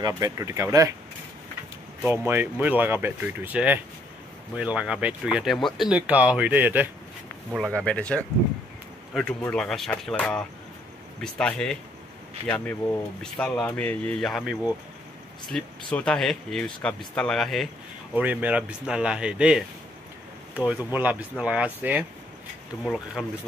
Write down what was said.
Laga bed tu dikhabo de. To moi laga bed tu etu ase. Moi laga bed tu yate moi eneka hoi de yate. Moi laga bed ase. Aru etu moi laga sathi laga bista hai. यहाँ में वो बिस्तर लगा में, ये यहाँ में वो स्लीप सोता है, ये उसका बिस्तर लगा है और ये मेरा बिस्ना लगा है de. To etu moi la bisna laga ase. To moi laga khan bisna.